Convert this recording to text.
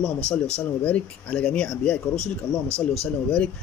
اللهم صل وسلم وبارك على جميع أنبيائك ورسلك. اللهم صل وسلم وبارك.